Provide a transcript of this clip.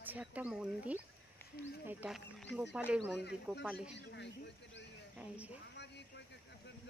একটা মন্দির, এটা গোপালের মন্দির, গোপালের। এই যে।